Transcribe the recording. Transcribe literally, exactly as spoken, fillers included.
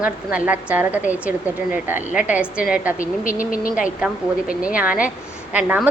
എടുത്ത് നല്ല അച്ചാറൊക്കെ തേച്ചെടുത്തിട്ടുണ്ട് കേട്ടോ. നല്ല ടേസ്റ്റ് ഉണ്ട് കേട്ടോ. പിന്നെയും പിന്നെയും പിന്നെയും കഴിക്കാൻ പൂതി. പിന്നെ ഞാൻ രണ്ടാമത്.